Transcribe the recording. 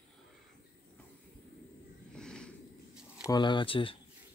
কলা গাছের।